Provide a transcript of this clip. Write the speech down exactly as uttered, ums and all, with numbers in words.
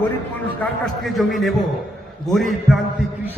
গরিব মানুষ কার কাছ থেকে জমি নেব? গরিব প্রান্তিক কৃষক।